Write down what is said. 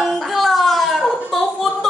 Gelar. Foto-foto.